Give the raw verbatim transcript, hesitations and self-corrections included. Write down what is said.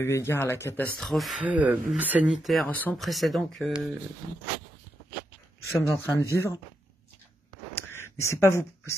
Eu égard à la catastrophe euh, sanitaire sans précédent que nous sommes en train de vivre. Mais c'est pas vous,